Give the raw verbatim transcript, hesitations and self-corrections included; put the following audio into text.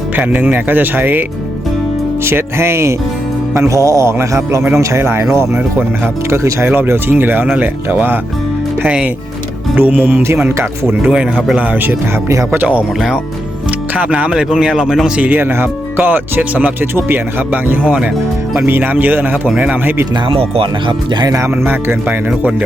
แผ่นหนึ่งเนี่ยก็จะใช้ เช็ดให้ มันพอออกนะครับ เราไม่ต้องใช้หลายรอบนะทุกคนนะครับ ก็คือใช้รอบเดียวทิ้งอยู่แล้วนั่นแหละ แต่ว่า ให้ ดูมุมที่มันกักฝุ่นด้วยนะครับ เวลาเช็ดนะครับนี่ครับก็จะออกหมดแล้ว คราบน้ำอะไรพวกนี้เราไม่ต้องซีเรียสนะครับ ก็เช็ดสำหรับเช็ดชู่เปียกนะครับ บางยี่ห้อเนี่ยมันมีน้ำเยอะนะครับ ผมแนะนำให้บิดน้ำออกก่อนนะครับ อย่าให้น้ำมันมากเกินไปนะทุกคนเดี๋ยว